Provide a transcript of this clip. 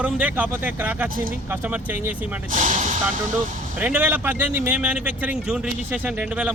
షోరూమ్దే, కాకపోతే క్రాక్ వచ్చింది. Customer change చేసి ఇమ్మంటే చేంజ్ చేసి ఇస్తా అంటుండు. 2018 మే manufacturing, June registration, రెండు వేల.